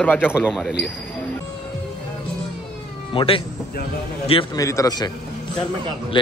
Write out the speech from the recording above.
दरवाजा खोलो हमारे लिए। मोटे गिफ्ट मेरी तरफ से। चल मैं कर। ले।